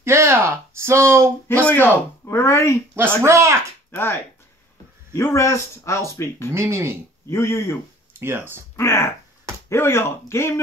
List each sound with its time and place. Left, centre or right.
0.0 s speech: right
1.6 s speech: left
3.2 s speech: right
3.9 s speech: left
6.5 s speech: right
7.2 s speech: left
8.1 s speech: right
8.7 s speech: left